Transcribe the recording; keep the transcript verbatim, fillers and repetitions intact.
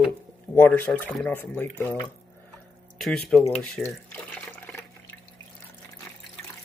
Water starts coming out from like the two spillways here.